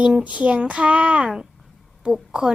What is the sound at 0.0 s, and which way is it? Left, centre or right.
A woman's voice, right.